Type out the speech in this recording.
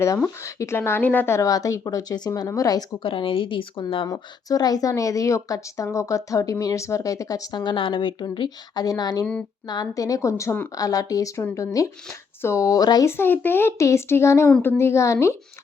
పెడదాము. ఇట్లా నానిన తర్వాత ఇప్పుడు వచ్చేసి మనము రైస్ కుక్కర్ అనేది తీసుకుందాము. సో రైస్ అనేది ఖచ్చితంగా ఒక 30 మినిట్స్ వరకు అయితే ఖచ్చితంగా నానబెట్టుండ్రి. అది నానితేనే కొంచెం అలా టేస్ట్ ఉంటుంది. సో రైస్ అయితే టేస్టీగానే ఉంటుంది కానీ.